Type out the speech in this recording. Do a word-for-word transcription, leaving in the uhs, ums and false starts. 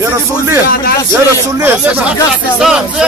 يا رسول الله، يا رسول الله.